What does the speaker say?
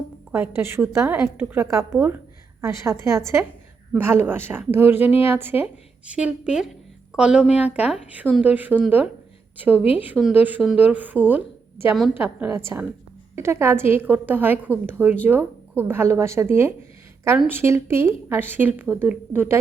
কয়েকটা সুতা, এক টুকরা কাপড় আর সাথে আছে ভালোবাসা। ধৈর্য নিয়ে আছে শিল্পীর কলমে আঁকা সুন্দর সুন্দর ছবি, সুন্দর সুন্দর ফুল, যেমনটা আপনারা চান। এটা কাজই করতে হয় খুব ধৈর্য, খুব ভালোবাসা দিয়ে, কারণ শিল্পী আর শিল্প দুটাই।